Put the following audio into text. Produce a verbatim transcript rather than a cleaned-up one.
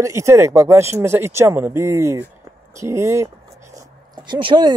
İterek bak ben şimdi mesela iteceğim bunu. Bir, iki. Şimdi şöyle.